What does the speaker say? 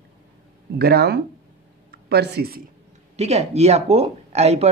ग्राम पर सीसी, ठीक है। ये आपको एज पर।